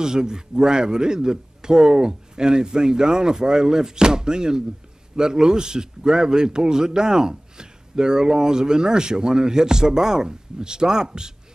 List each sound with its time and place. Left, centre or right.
0.0 s a man's voice: right